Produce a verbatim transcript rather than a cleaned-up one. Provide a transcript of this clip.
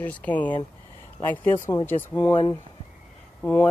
Can. Like this one, just one, one.